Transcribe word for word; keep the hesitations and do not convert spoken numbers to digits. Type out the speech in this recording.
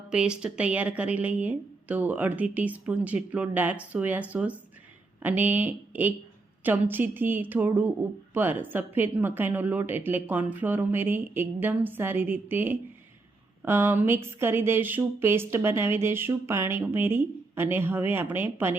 Paste તૈયાર કરી લઈએ. તો અડધી ટીસ્પૂન જેટલો dark soya sauce અને એક ચમચીથી થોડું ઉપર સફેદ મકાઈનો લોટ એટલે કોર્નફ્લોર ઉમેરી એકદમ સારી રીતે મિક્સ કરી દઈશું, પેસ્ટ બનાવી દઈશું પાણી ઉમેરી. અને હવે આપણે પનીર.